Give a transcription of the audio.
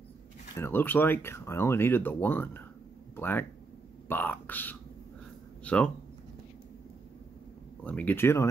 And it looks like I only needed the one black box. So, let me get you in on it.